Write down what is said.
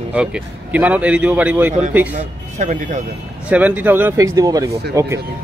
Okay, কিমানত এৰি দিব পাৰিব এইখন fix? 70,000। 70,000 fix দিব পাৰিব, অ'কে।